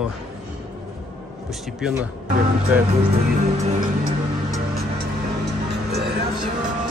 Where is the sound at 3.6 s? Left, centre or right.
Right.